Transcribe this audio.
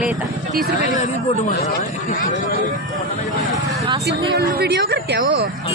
30 रुपये. व्हिडिओ करते हो.